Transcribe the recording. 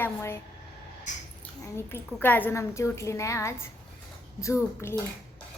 त्यामुळे. आणि पिकू का अजून आमची उठली नाही, आज झोपली.